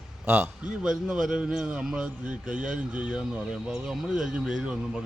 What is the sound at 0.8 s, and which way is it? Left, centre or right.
A man's voice, centre.